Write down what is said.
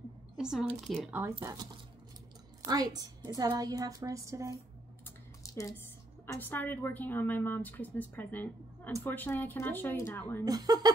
It's really cute. I like that. All right. Is that all you have for us today? Yes. I've started working on my mom's Christmas present. Unfortunately, I cannot show you that one.